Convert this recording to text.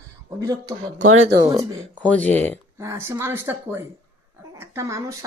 ও বিরক্ত করবে, করে তো, খুঁজবে। খোঁজে। হ্যাঁ, সে মানুষটা কই? একটা মানুষ।